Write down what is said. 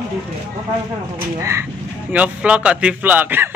Ngevlog kok di vlog.